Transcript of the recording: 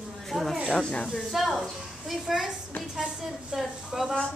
She left out now. So, we tested the robot.